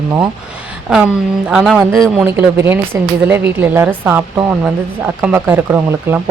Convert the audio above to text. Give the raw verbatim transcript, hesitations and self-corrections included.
இருந்தோம். ஆனால் வந்து மூணு கிலோ பிரியாணி செஞ்சதில் வீட்டில் எல்லோரும் சாப்பிட்டோம். வந்து அக்கம் பக்கம் இருக்கிறவங்களுக்கெல்லாம்.